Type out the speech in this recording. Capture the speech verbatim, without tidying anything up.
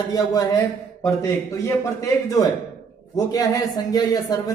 दिया हुआ है? प्रत्येक। तो ये प्रत्येक जो है वो क्या है? संज्ञा या सर्वनाम।